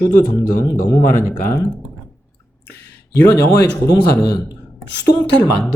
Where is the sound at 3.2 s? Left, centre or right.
Left.